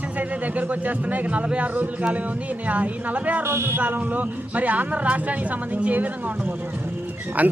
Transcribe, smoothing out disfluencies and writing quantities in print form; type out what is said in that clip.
అయితే దగ్గరకు వచ్చేస్తున్నాయి. ఇక 46 రోజుల కాలమే ఉంది. ఈ 46 రోజుల కాలంలో మరి ఆంధ్ర రాష్ట్రానికి సంబంధించి ఏ విధంగా ఉండబోతుంది?